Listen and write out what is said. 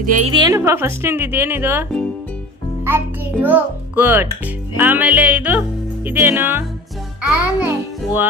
ಇದೇನಪ್ಪ ಫಸ್ಟಿಂದ ಇದೇನಿದು? ಗುಡ್. ಆಮೇಲೆ ಇದು ಇದೇನು? ಆನೆ.